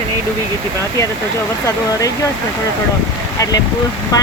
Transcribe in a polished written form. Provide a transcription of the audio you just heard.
ને એ ડૂબી ગઈ હતી. પણ અત્યારે તો જો વરસાદ રહી ગયો છે થોડો થોડો, એટલે.